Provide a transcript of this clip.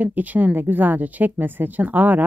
İçinin de güzelce çekmesi için ağır.